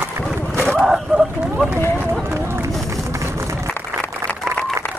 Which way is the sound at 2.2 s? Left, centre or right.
Right.